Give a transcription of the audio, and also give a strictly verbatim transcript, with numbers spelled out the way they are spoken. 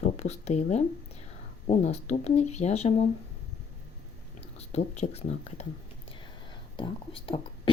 Пропустили. У наступний в'яжемо стовпчик з накидом. Так, ось так.